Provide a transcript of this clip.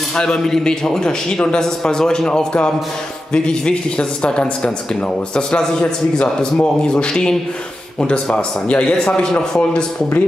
Halber Millimeter Unterschied und das ist bei solchen Aufgaben wirklich wichtig, dass es da ganz, ganz genau ist. Das lasse ich jetzt, wie gesagt, bis morgen hier so stehen und das war's dann. Ja, jetzt habe ich noch folgendes Problem.